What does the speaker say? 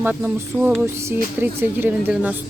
Томатному соусі 30 гривень 90.